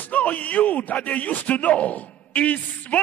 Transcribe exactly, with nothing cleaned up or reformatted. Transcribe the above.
Not you that they used to know. Is.